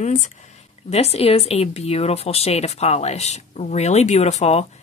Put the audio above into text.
This is a beautiful shade of polish. Really beautiful.